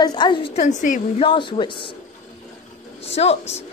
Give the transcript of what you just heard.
As you can see, we lost, which sucks.